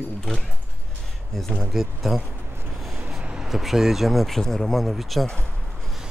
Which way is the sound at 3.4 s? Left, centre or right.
Centre.